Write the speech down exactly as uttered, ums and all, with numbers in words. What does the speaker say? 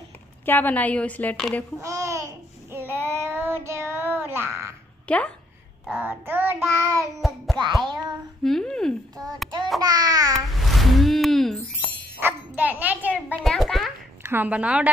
क्या बनाई हो स्लेट पे देखो। क्या? हम्म हम्म अब डायनासोर बनाओ का? हाँ बनाओ।